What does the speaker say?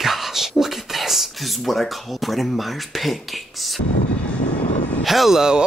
gosh, look at this. This is what I call Brennan Myers pancakes. Hello.